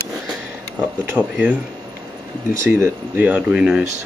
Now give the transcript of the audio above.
Up the top here, you can see that the Arduino's